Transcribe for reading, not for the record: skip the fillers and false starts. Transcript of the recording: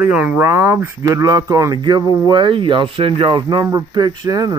On Rob's, good luck on the giveaway. Y'all send y'all's number picks in.